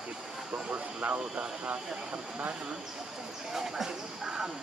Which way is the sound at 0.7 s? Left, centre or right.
Right.